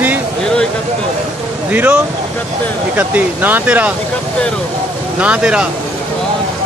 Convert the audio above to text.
071 0 31। ناں تیرا؟ 71۔ ناں تیرا؟